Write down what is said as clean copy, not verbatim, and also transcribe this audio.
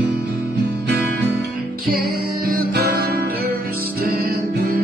I can't understand.